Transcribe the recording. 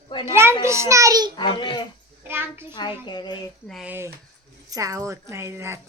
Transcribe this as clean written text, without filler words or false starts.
पण रामकृष्ण हरी. अरे, रामकृष्ण. ऐकायला येत नाही, चावत नाही, जात.